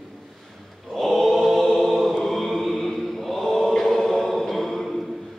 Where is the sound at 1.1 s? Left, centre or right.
Centre.